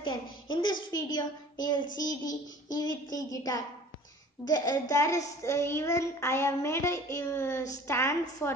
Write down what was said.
In this video, we will see the EV3 guitar. There is even I have made a stand for